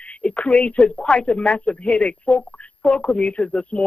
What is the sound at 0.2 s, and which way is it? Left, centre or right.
A man's voice, left.